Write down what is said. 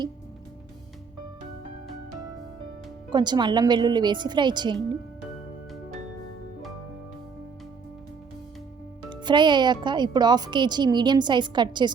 కొంచెం అల్లం వెల్లుల్లి వేసి ఫ్రై చేయండి. ఫ్రై అయ్యాక ఇప్పుడు half KG medium size cut చేసి.